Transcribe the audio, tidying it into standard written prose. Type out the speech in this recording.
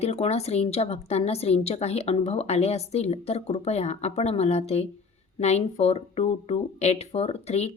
कोणा श्रींच्या भक्तांना श्रींचे काही अनुभव आले असतील तर कृपया आपण मला ते 9422843.